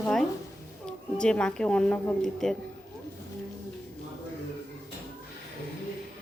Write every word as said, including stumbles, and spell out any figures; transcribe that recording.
হয় যে মাকে অন্নভোগ দিতে।